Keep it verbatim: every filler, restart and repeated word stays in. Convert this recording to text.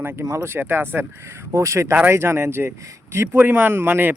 নাকি মালয়েশিয়াতে আছেন, অবশ্যই তারাই জানেন যে কি পরিমাণ মানে।